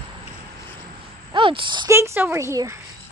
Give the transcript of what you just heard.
Oh, it stinks over here.